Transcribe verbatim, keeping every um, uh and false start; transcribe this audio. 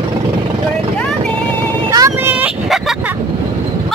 We're coming! Coming!